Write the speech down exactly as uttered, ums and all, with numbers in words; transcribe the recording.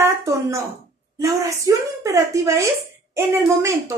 Rato no. La oración imperativa es en el momento.